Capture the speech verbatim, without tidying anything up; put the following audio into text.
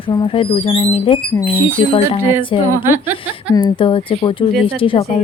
শ্বশুরমশাই দুজনে মিলে ত্রিপল টাঙাচ্ছে আর কি। তো হচ্ছে প্রচুর বৃষ্টি সকাল।